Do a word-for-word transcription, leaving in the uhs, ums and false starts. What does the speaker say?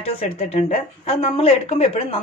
എടുത്തിട്ടുണ്ട്. അത് നമ്മൾ എടുക്കുമ്പോൾ എപ്പോഴും.